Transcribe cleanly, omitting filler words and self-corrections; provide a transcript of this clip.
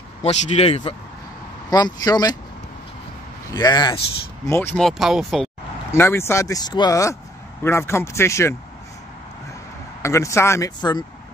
What should you do? Come on, show me. Yes, much more powerful. Now inside this square, we're going to have competition. I'm going to time it from